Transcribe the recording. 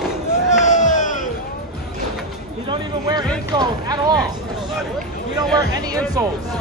He don't even wear insoles at all. He don't wear any insoles.